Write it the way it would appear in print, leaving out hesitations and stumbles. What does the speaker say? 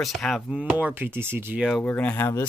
Have more PTCGO. We're going to have this.